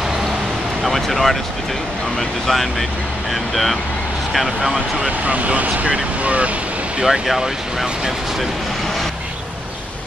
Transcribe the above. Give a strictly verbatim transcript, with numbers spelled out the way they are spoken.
I went to the Art Institute. I'm a design major, and uh, just kind of fell into it from doing security for the art galleries around Kansas City.